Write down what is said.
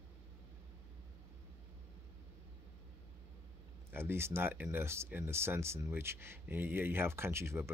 At least not in the sense in which, yeah, you have countries where